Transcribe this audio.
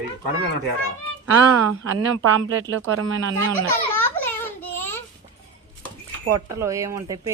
అన్నీ పాంప్లెట్లు కొరమైన అన్నీ ఉన్నాయి. పొట్టలో ఏముంటాయి?